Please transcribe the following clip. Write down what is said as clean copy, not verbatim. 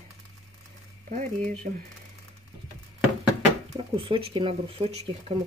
Порежем. На кусочки, на брусочки, кому.